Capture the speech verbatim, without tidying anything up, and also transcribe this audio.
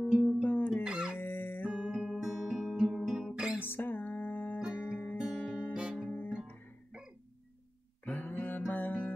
Pareo pensare. Rama.